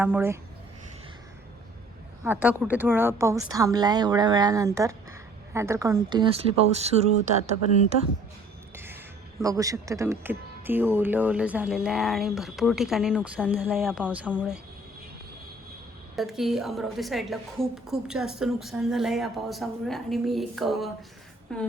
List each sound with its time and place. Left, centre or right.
0.0 s speech: centre
2.2 s speech: centre; by 7.1 s right
8.7 s music: centre
9.4 s speech: centre
16.1 s speech: centre